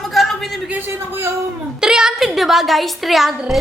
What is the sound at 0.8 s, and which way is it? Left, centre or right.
Speech, right.